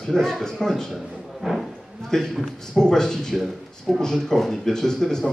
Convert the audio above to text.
Chwileczkę, skończę. W tej chwili współwłaściciel, współużytkownik wieczysty wystąpił.